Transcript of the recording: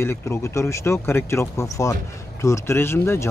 Электро көтөргүчтө, корректировка фар төрт режимде.